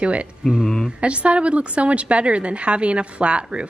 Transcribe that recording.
To it. I just thought it would look so much better than having a flat roof.